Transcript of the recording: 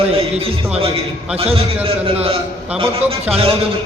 नाही, बेशिस्त वागेल, अशा विद्यार्थ्यांना ताबडतोब शाळेमधून.